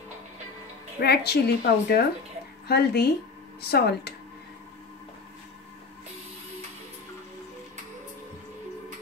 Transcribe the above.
red chilli powder, haldi, salt.